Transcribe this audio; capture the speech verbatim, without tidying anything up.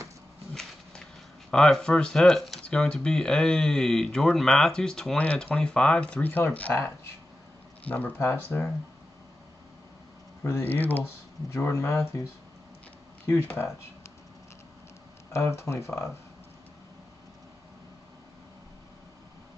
All right, first hit. It's going to be a Jordan Matthews, twenty out of twenty-five, three-color patch. Number patch there for the Eagles, Jordan Matthews. Huge patch. Out of twenty-five.